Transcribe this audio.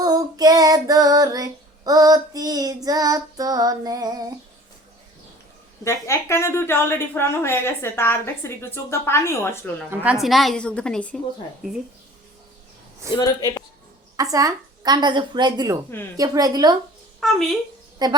বুকে ধরে অতি যতনে। দেখ, এক কানে দুইটা অলরেডি ফোরানো হয়ে গেছে, তার দেখছেন একটু চোখ দা পানিও আসলো না। আমি কানছি না, এই যে চোখ দেখে নিয়েছি। কোথায়? এই যে। এবারে আচ্ছা, কানটা যে ফুরাই দিল, কে ফুরাই দিল? আমি। তাই।